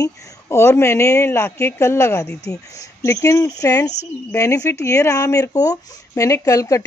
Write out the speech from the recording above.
और मैंने लाके कल लगा दी थी। लेकिन फ्रेंड्स बेनिफिट ये रहा मेरे को, मैंने कल कटिंग।